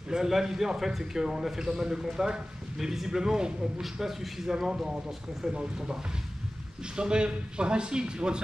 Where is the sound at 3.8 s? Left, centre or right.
Centre; by 8.4 s right.